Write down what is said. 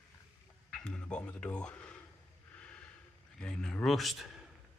And then the bottom of the door, again, no rust.